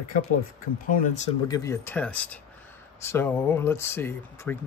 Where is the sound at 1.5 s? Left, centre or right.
Centre.